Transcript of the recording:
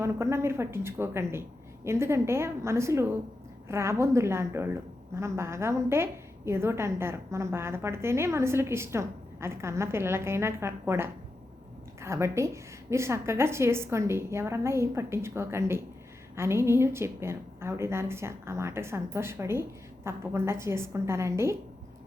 అనుకున్నా మీరు పట్టించుకోకండి. ఎందుకంటే మనుషులు రాబందులు లాంటి వాళ్ళు. మనం బాగా ఉంటే ఏదోటి అంటారు, మనం బాధపడితేనే మనుషులకి ఇష్టం, అది కన్న పిల్లలకైనా కూడా. కాబట్టి మీరు చక్కగా చేసుకోండి, ఎవరన్నా ఏం పట్టించుకోకండి అని నేను చెప్పాను. ఆవిడ దానికి ఆ మాటకు సంతోషపడి తప్పకుండా చేసుకుంటానండి.